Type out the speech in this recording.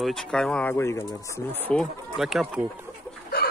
Noite cai uma água aí, galera. Se não for, daqui a pouco.